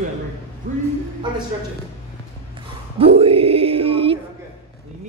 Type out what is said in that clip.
I'm just stretching. Breathe. I'm good.